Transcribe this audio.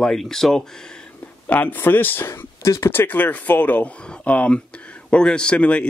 Lighting. So for this particular photo, what we're going to simulate